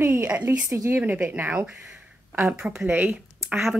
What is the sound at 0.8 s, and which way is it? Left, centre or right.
Speech, right.